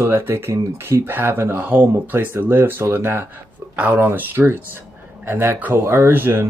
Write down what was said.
So that they can keep having a home, a place to live, so they're not out on the streets. And that coercion.